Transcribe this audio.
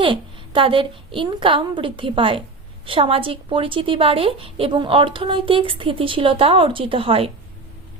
তাদের ইনকাম বৃদ্ধি পায়, সামাজিক পরিচিতি বাড়ে এবং অর্থনৈতিক স্থিতিশীলতা অর্জিত হয়।